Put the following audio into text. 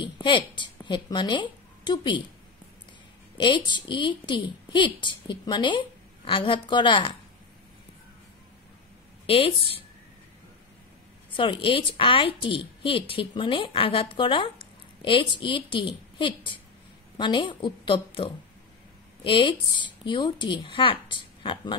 হেট, হেট মানে টুপি। HET hit, hit মানে আঘাত করা। HIT hit, hit মানে আঘাত করা। HET hit মানে উত্তপ্ত। HUT হাট, হাট মানে।